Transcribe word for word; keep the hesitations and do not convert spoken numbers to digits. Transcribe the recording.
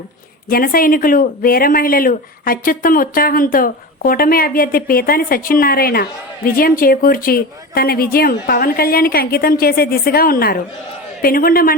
జన సైనికులు, వీర మహిళలు అత్యుత్తమ ఉత్సాహంతో కూటమి అభ్యర్థి పితాని సత్యనారాయణ విజయం చేకూర్చి తన విజయం పవన్ కళ్యాణ్కి అంకితం చేసే దిశగా ఉన్నారు. పెనుగొండ.